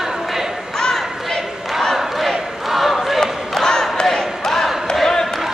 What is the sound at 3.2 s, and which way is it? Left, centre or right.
Crowd, centre.